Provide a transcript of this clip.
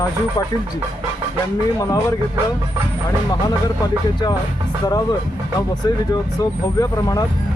राजीव पाटीलजी यांनी मनावर घेतलं आणि महानगरपालिकेच्या स्तरावर हा वसई विजयोत्सव भव्य प्रमाणात.